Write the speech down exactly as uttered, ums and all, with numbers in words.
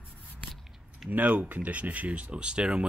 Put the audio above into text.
No condition issues. Oh, steering wheel.